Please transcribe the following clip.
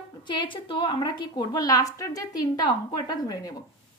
চেয়েছে, তো আমরা কি করব, লাস্টের যে তিনটা অঙ্ক এটা ধরে নেব।